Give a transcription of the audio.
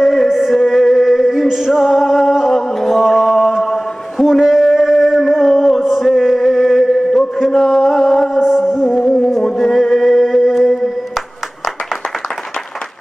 Se, inša Allah, kunemo se dok nas bude.